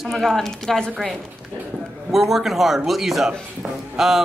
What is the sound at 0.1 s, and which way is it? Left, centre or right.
Speech, centre.